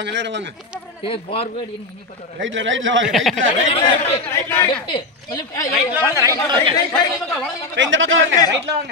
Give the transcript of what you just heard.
நேரா வாங்க. Take forward in நீங்க பார்த்து. ரைட்ல ரைட்ல வாங்க, ரைட்ல ரைட்ல. லெஃப்ட் லெஃப்ட், இந்த பக்கம் வாங்க, ரைட்ல வாங்க.